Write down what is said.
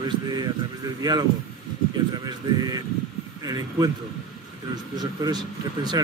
A través del diálogo y a través del encuentro entre los distintos actores, repensar.